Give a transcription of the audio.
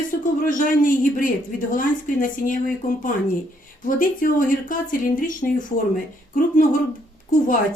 Високоврожайний гібрид від голландської насіннєвої компанії. Плоди цього огірка циліндричної форми, крупногорбкуваті.